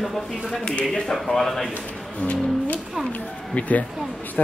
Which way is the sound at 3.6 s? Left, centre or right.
Left.